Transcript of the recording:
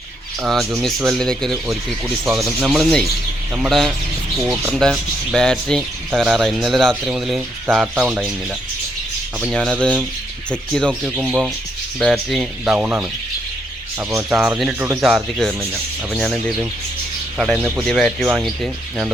ജുമീസ് വേൾഡിലേക്ക് ഒരിക്കൽ കൂടി സ്വാഗതം. നമ്മളിന്നേ നമ്മുടെ സ്കൂട്ടറിന്റെ ബാറ്ററി തകരാറായി. ഇന്നലെ രാത്രി മുതൽ സ്റ്റാർട്ടാവുണ്ടായിരുന്നില്ല. അപ്പോൾ ഞാനത് ചെക്ക് ചെയ്ത് നോക്കി നോക്കുമ്പോൾ ബാറ്ററി ഡൗണാണ്. അപ്പോൾ ചാർജിനിട്ടിട്ടും ചാർജ് കയറുന്നില്ല. അപ്പോൾ ഞാൻ എന്ത് ചെയ്തു, കടയിൽ നിന്ന് പുതിയ ബാറ്ററി വാങ്ങിയിട്ട് ഞാൻ.